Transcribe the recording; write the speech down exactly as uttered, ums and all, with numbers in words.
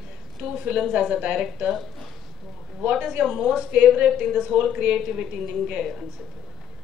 Two films as a director. What is your most favourite in this whole creativity ನಿಮಗೆ ಅನ್ಸುತ್ತೆ?